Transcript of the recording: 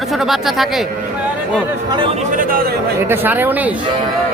ছোট বাচ্চা থাকে। ও, এটা 19.5।